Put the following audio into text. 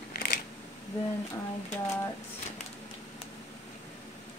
Then I got